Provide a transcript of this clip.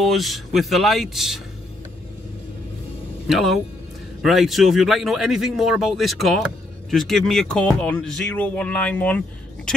With the lights. Hello. Right, so if you'd like to know anything more about this car, just give me a call on 0191